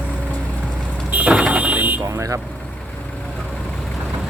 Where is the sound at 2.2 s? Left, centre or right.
Right.